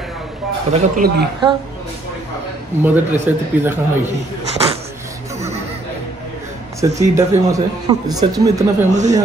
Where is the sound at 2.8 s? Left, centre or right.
Centre.